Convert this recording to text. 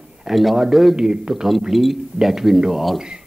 and ordered it to complete that window also.